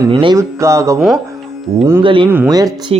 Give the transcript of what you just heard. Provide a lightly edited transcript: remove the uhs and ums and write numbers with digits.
நினைவுக்காகவும் உங்களின் முயற்சி.